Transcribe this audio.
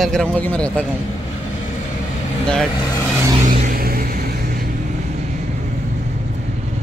कराऊंगा कि मैं रहता कहाँ हूँ। दैट.